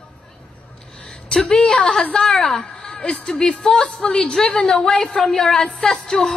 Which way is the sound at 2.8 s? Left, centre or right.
Left.